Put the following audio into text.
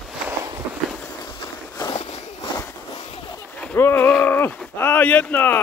O, a jedna!